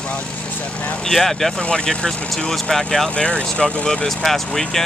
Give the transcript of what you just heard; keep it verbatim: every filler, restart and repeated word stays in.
Rogers for seven outs. Yeah, definitely want to get Chris Matulis back out there. He struggled a little bit this past weekend.